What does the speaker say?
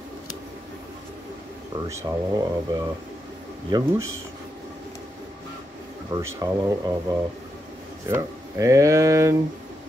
Reverse holo of a Yungoos. Reverse holo of a, yeah, and